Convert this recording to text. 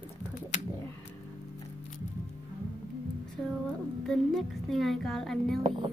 Let's put it there. So the next thing I got, I've nearly